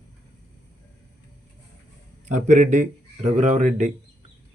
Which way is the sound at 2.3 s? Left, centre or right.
Right.